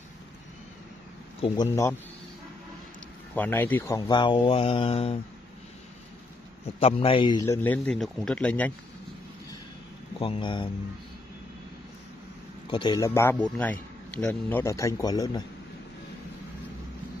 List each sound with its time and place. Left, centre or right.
1.4 s a man's voice: centre
3.3 s speech: centre; by 5.2 s left
6.8 s speech: left
7.4 s speech: centre
10.1 s speech: left
12.6 s a man's voice: centre